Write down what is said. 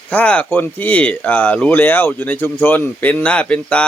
ถ้าคนที่รู้แล้วอยู่ในชุมชนเป็นหน้าเป็นตา